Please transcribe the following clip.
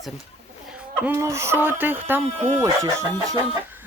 Ну що ти там хочеш? Нічого.